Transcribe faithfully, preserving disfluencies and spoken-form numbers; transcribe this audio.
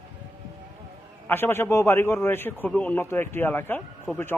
আশেপাশে বহু বাড়িঘর রয়েছে, খুবই উন্নত একটি এলাকা, খুবই।